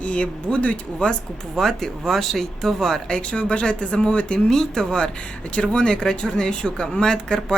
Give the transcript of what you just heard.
І будуть у вас купувати ваш товар. А якщо ви бажаєте замовити мій товар, червона ікра чорної щука, мед.